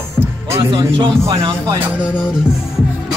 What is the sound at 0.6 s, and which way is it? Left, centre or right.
Speech, right.